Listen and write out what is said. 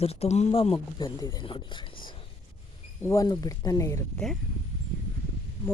ಇದ್ರ ತುಂಬ ಮೊಗ್ಗು ಬಂದಿದೆ ನೋಡಿ ಫ್ರೆಂಡ್ಸ್. ಹೂವನ್ನು ಬಿಡ್ತಾನೆ ಇರುತ್ತೆ.